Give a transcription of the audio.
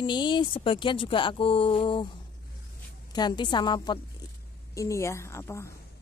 Ini sebagian juga aku ganti sama pot ini ya, apa?